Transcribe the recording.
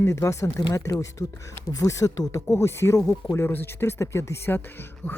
2 см ось тут в висоту, такого сірого кольору за 450.